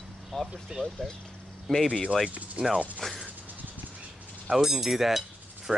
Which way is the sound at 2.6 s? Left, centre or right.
Right.